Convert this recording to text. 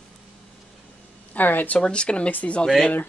Alright, so we're just going to mix these all together.